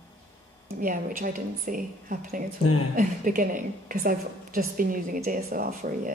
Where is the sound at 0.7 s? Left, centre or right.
Right.